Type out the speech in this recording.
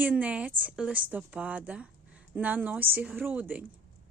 Кінець листопада, на носі грудень.